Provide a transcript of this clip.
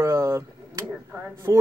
4.